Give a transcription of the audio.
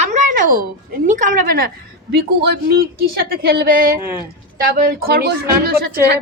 কামড়ায় না, ও এমনি কামড়াবে না। বিকু ওই মিকির সাথে খেলবে, তারপর খরগোশগুলোর সাথে।